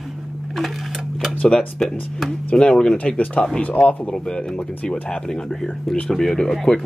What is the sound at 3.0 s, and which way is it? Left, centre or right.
Speech, left.